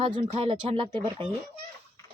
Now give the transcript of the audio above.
भाजून खायला छान लागते बरं का हे.